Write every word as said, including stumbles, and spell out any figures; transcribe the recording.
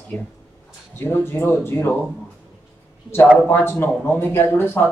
किया। Zero zero zero चार पाँच नौ, नौ में क्या जोड़े? सात।